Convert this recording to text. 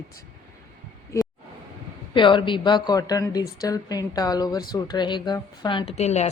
وچ۔ Pure Biba cotton, digital print all over suit رہے گا۔ فرنٹ تے لیس۔